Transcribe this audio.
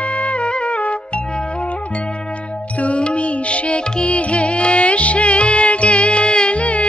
তুমি সে কি হেসে গেলে?